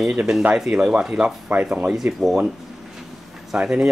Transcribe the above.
นี้จะเป็นไดร์400 วัตต์ที่รับไฟ 220 โวลต์ สายเส้นนี้